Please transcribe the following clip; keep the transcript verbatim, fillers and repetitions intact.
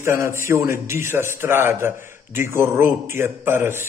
Nazione disastrata di corrotti e parassiti.